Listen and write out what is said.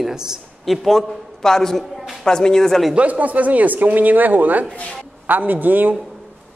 E ponto para as meninas ali. 2 pontos para as meninas, que um menino errou, né? Amiguinho.